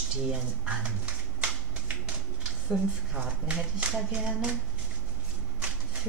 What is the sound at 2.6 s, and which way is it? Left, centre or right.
Speech, centre.